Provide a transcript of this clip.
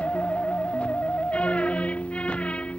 (no speech)